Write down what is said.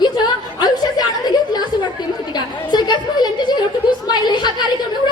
इथं आयुष्याचा आनंद घेतला असं वाटते, माहिती का? सगळ्याच महिलांच्या चेहऱ्यावर खूप स्माईल आहे. हा कार्यक्रम एवढा.